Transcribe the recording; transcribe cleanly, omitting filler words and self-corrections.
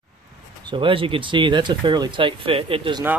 So as you can see, that's a fairly tight fit. It does not